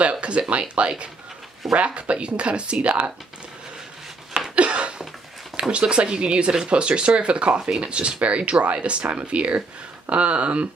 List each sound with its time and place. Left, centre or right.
0.0 s speech: right
4.6 s a sound: right
5.6 s speech: right